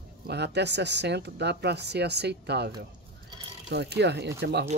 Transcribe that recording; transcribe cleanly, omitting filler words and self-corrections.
Mas até 60 dá para ser aceitável. Então aqui, ó, a gente amarrou.